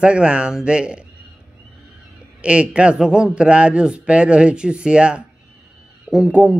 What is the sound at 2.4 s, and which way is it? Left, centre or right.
A man's voice, centre.